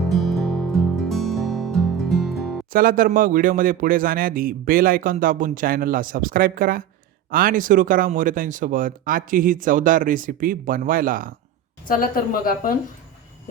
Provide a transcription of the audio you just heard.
चला तर मग व्हिडिओमध्ये पुढे जाण्याआधी बेल आयकॉन दाबून चॅनलला सबस्क्राईब करा आणि सुरू करा मोरेताईंसोबत आजची ही चवदार रेसिपी बनवायला. चला तर मग आपण.